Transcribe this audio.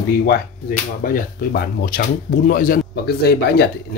DY, dây loa bãi Nhật với bản màu trắng 4 lõi dẫn. Và cái dây bãi Nhật ấy,